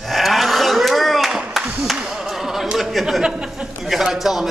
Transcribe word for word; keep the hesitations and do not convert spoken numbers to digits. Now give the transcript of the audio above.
That's a girl! Look at that. I tell them.